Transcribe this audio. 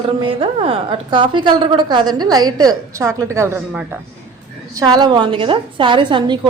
మీద అటు coffee colour కూడా కాదండి, light chocolate colour అనమాట. చాలా బాగుంది కదా శారీస్ అన్నీ.